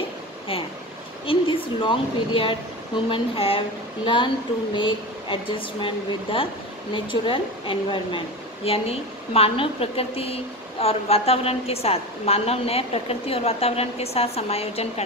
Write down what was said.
हैं। In this long period human have learn to make adjustment with the natural environment. यानी मानव प्रकृति और वातावरण के साथ, मानव ने प्रकृति और वातावरण के साथ समायोजन।